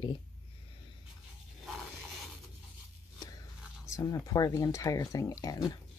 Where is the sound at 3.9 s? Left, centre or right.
Centre.